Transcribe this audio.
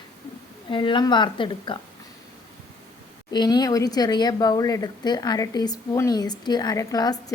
വെള്ളം വാർത്തെടുക്കാം. ഇനി ഒരു ചെറിയ ബൗൾ എടുത്ത് അര ടീസ്പൂൺ ഈസ്റ്റ്, അര ഗ്ലാസ്.